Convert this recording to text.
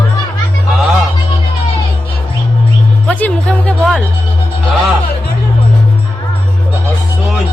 বলছি মুখে মুখে বল। হস্যই।